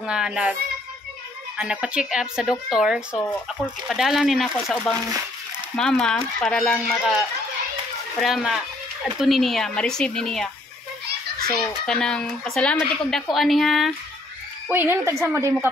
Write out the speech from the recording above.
Nga nagpa-check up sa doktor. So ako ipadala ni nako sa ubang mama para lang para ma adto ni niya, ma-receive ni niya. So kanang pasalamat di kog dako ani ha. Uy, ngano tagsa mo di mo ka.